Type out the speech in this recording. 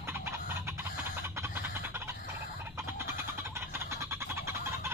(no speech)